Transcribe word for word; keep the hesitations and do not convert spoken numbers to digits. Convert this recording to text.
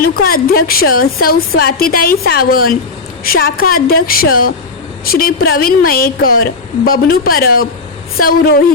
तालुका अध्यक्ष सौ स्वातीताई सावंत, शाखा अध्यक्ष श्री प्रवीण मयेकर, बबलू परब, सौ रोहिणी.